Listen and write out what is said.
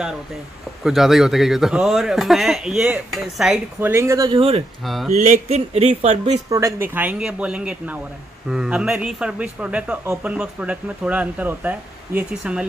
होते हैं, कुछ ज़्यादा ही होते हैं तो। और मैं ये साइड खोलेंगे तो जरूर, लेकिन रिफर्बिश प्रोडक्ट दिखाएंगे, बोलेंगे इतना हो रहा है। अब मैं रिफर्बिश प्रोडक्ट और open box product में थोड़ा अंतर होता है, ये चीज़ समझ।